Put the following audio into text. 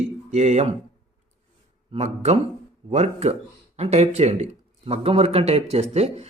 మగ్గం వర్క్ అని టైప్ చేయండి. మగ్గం వర్క్ అని టైప్ చేస్తే